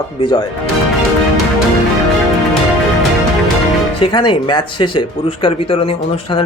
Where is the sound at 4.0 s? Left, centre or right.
Centre.